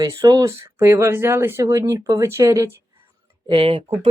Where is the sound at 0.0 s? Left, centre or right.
Right.